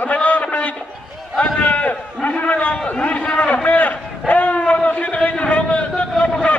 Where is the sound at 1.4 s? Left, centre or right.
Left.